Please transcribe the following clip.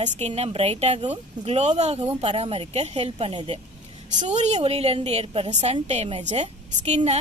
ஸ்கின்னை பிரைட்டாகவும் க்ளோவாகவும் பராமரிக்க ஹெல்ப் பண்ணுது. சூரிய ஒளியிலிருந்து ஏற்படுற சன் டேமேஜை ஸ்கின்னை